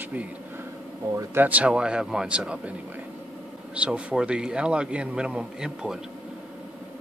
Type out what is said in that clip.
Speed. Or that's how I have mine set up anyway. So for the analog in minimum input,